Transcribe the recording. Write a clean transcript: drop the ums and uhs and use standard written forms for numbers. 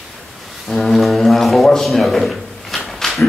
Ho Warsh ɲa ga.